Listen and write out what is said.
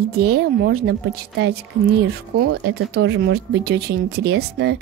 Идея, можно почитать книжку, это тоже может быть очень интересно.